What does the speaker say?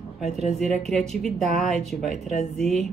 Vai trazer a criatividade, vai trazer